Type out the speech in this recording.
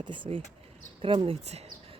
Свої крамниці.